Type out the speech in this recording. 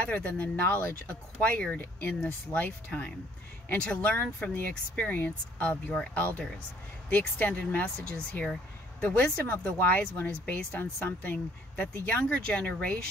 Rather than the knowledge acquired in this lifetime, and to learn from the experience of your elders. The extended messages here. The wisdom of the wise one is based on something that the younger generation